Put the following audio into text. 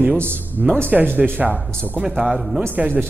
News. Não esquece de deixar o seu comentário, não esquece de deixar